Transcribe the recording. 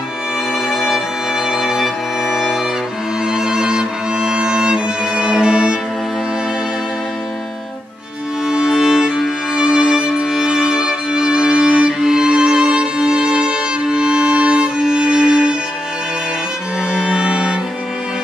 (no speech)